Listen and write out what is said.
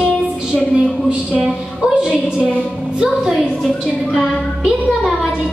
Zgrzebnej chuście. Ujrzyjcie, cóż to jest dziewczynka, biedna mała.